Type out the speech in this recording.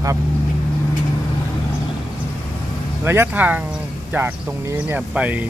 ครับ ระยะทางจากตรงนี้เนี่ยไป